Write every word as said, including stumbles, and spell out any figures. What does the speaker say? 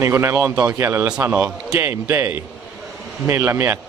Niin kuin ne Lontoon kielellä sanoo, game day. Millä miettii.